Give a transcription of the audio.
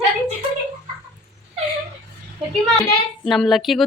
ನಮ್ಮ ಲಕ್ಕಿಗೂ.